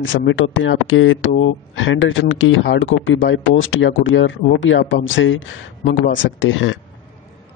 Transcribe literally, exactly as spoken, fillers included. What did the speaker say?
Submit होते हैं आपके, तो हैंड रिटन की hard copy by post या कुरियर वो भी आप हमसे मंगवा सकते हैं।